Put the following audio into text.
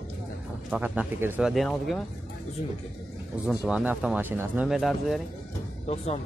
Faqat naqdga kelsa va Denovniki? Uzuniki. Uzun tumanning avtomashinasi. Nomerlaringizni bering. 90.